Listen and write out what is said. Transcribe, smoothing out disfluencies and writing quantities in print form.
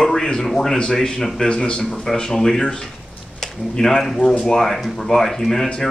Rotary is an organization of business and professional leaders united worldwide who provide humanitarian.